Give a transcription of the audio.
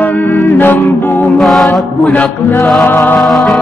Ng bunga at bulaklak.